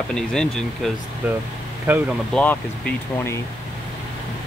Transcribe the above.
Japanese engine because the code on the block is B20.